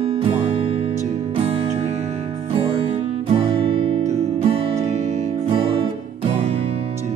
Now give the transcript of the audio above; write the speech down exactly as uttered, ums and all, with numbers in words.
one, two, three, four, one, two, three, four, one, two.